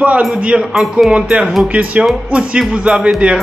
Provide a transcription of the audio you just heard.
Pas à nous dire en commentaire vos questions ou si vous avez des